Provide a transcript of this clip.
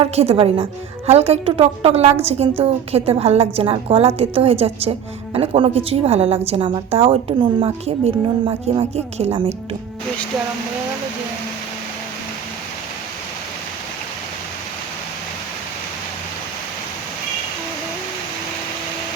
আর খেতে পারি না। হালকা একটু টক টক লাগছে, কিন্তু খেতে ভাল লাগছে না, আর গলা তেতো হয়ে যাচ্ছে, মানে কোনো কিছুই ভালো লাগছে না আমার। তাও একটু নুন মাখিয়ে, বিট নুন মাখিয়ে মাখিয়ে খেলাম একটু। বৃষ্টি আরম্ভ হয়ে গেল যে।